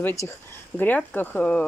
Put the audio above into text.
В этих грядках.